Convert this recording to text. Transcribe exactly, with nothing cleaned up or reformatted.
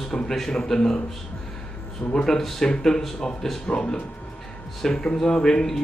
Compression of the nerves. So what are the symptoms of this problem? Symptoms are when